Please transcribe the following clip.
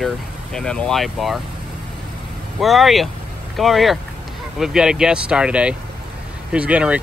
And then the light bar. Where are you? Come over here. We've got a guest star today who's going to